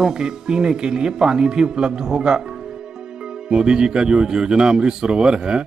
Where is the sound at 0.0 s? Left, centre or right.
Centre.